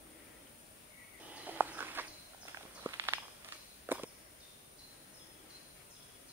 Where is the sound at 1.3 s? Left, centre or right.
Centre.